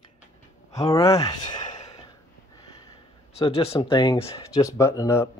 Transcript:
All right. So just some things, just buttoning up.